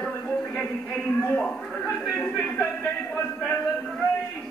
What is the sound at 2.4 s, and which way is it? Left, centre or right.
Speech, centre.